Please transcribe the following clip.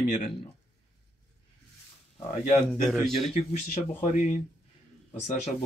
می‌میرن اینا. اگر دلتون گره که گوشتش بخورین و سرش.